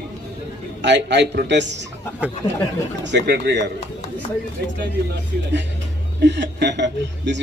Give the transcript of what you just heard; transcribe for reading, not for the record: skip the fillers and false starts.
I protest, secretary garu. Next time you'll not see that. This.